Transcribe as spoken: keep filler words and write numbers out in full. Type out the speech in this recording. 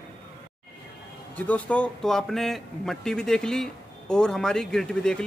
जी दोस्तों, तो आपने मट्टी भी देख ली और हमारी ग्रिट भी देख ली।